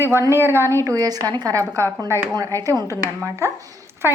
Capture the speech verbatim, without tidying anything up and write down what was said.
One year కానీ two years కానీ ఖరాబ్ కాకుండా అయితే ఉంటుందన్నమాట.